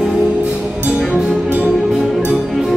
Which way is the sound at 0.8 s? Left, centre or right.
Right.